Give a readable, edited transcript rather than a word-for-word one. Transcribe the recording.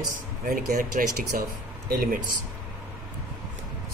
And characteristics of elements.